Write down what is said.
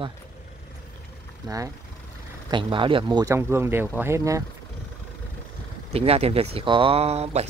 Đấy. Cảnh báo điểm mù trong gương đều có hết nhé. Tính ra tiền Việt chỉ có 7.